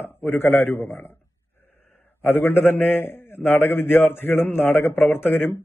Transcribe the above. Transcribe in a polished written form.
ഒരു കലാരൂപമാണ്. അതുകൊണ്ട് തന്നെ നാടക വിദ്യാർത്ഥികളും നാടക പ്രവർത്തകരും.